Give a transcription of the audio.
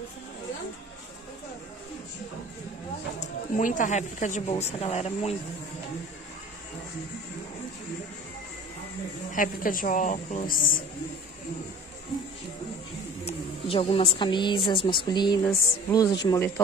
Muita réplica de bolsa, galera, muita. Réplica de óculos, de algumas camisas masculinas, blusa de moletom.